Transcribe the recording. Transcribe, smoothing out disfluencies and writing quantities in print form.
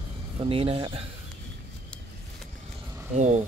ต้นนี้นะฮะ โอ้